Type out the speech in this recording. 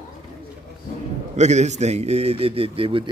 Look at this thing. It